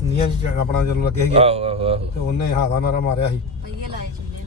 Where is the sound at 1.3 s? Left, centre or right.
Centre.